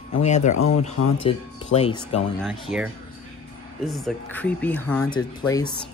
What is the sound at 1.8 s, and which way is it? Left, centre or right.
Speech, centre.